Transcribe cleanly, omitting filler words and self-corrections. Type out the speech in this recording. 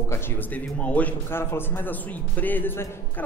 Provocativas. Teve uma hoje que o cara falou assim, mas a sua empresa, isso aí. O cara